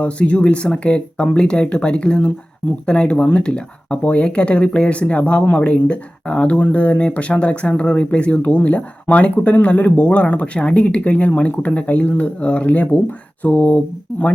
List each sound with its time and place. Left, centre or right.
0.0 s speech: left